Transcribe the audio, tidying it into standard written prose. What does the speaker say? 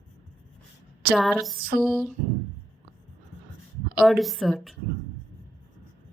468.